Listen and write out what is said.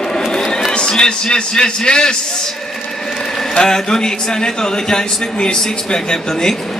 Yes, yes, yes, yes, yes. Donnie, ik zei net al dat jij een stuk meer sixpack hebt dan ik.